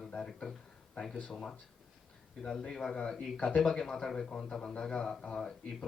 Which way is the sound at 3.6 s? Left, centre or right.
Centre.